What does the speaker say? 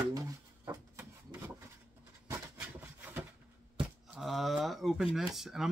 Open this, and I'm